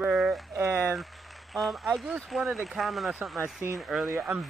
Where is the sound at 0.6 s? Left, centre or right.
Right.